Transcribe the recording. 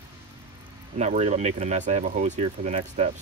I'm not worried about making a mess. I have a hose here for the next step.